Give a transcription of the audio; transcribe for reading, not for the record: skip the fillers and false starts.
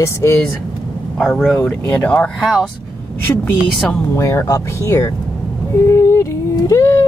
This is our road, and our house should be somewhere up here.